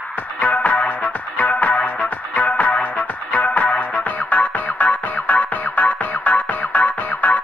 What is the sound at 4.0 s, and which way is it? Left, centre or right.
Music, left.